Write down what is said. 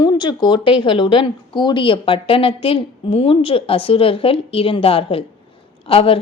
3 கோட்டைகளுடன் கூடிய பட்டணத்தில் 3 அசுரர்கள் இருந்தார்கள்.